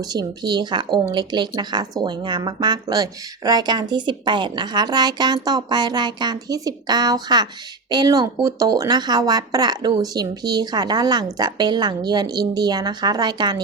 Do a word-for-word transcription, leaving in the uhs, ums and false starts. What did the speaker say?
ฉิมพีค่ะ องค์เล็กๆนะคะ สวยงามมากๆเลย รายการที่ สิบแปด นะคะ รายการต่อไปรายการที่ สิบเก้า ค่ะ เป็นหลวงปู่โตะนะคะ วัดประดู่ฉิมพีค่ะ ด้านหลังจะเป็นหลังเยือนอินเดียนะคะ รายการ